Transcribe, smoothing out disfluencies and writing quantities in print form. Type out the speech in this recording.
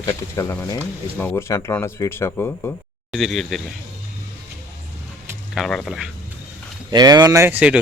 కట్టించుకెళ్దామని. ఇది మా ఊరు సెంటర్లో ఉన్న స్వీట్ షాపు. తిరిగి తిరిగి కనపడతలే. ఏమేమి ఉన్నాయి స్వీటు?